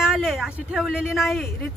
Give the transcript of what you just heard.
आले, अशी ठेवलेली नाही.